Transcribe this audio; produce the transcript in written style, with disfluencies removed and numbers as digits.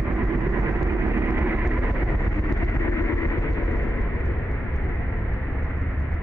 (no speech)